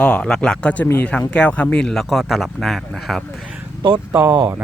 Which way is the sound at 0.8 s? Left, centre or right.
Left.